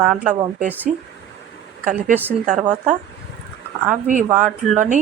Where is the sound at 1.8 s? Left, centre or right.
Right.